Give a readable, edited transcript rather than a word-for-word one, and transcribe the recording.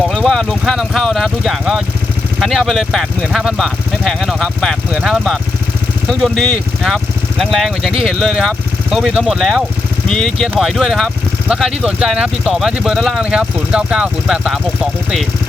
บอกเลยว่ารวมค่านำเข้านะครับ ทุกอย่างก็ คันนี้เอาไปเลย 85,000 บาท ไม่แพงแน่นอนครับ 85,000 บาท เครื่องยนต์ดีนะครับ แรงๆเหมือนอย่างที่เห็นเลยนะครับ service ทั้งหมดแล้ว มีเกียร์ถอยด้วยนะครับ แล้วใครที่สนใจนะครับ ติดต่อมาที่เบอร์ด้านล่างนะครับ 0990836264